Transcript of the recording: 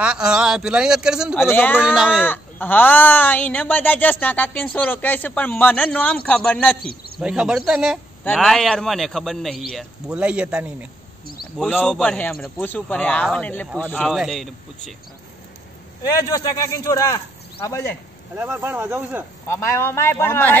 હા, પેલાની વાત કરે છે ને તું, પેલો છોકરો લઈને આવે. હા, એને બધા જસના કાકીન સોરો કહે છે, પણ મને નામ ખબર નથી. ભાઈ, ખબર તને? ના યાર, મને ખબર નહીં યાર. બોલાઈએ તાની ને. પૂછવું પડે હમણાં, પૂછવું પડે. આવે ને એટલે પૂછવું. આવા દે, પૂછશે. એ જોસના કાકીન છોરા, આ બાજુ. અલે, મારે ભણવા જવું છે. ઓમાય ઓમાય ભણવા.